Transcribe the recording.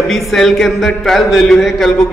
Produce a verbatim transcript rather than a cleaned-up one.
अभी सेल के अंदर ट्वेल्व वैल्यू है, कल को।